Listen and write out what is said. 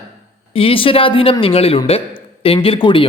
ഈശ്വരാധീനം നിങ്ങളിലുണ്ട്. എങ്കിൽ കൂടിയും.